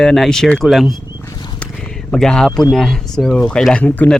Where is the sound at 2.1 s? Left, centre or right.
Centre.